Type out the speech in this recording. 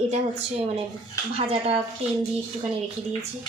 এটা হচ্ছে মানে ভাজাটা তেল দিয়ে একটুখানি রেখে দিয়েছি।